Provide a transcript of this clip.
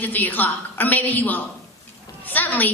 To 3 o'clock, or maybe he won't. Suddenly,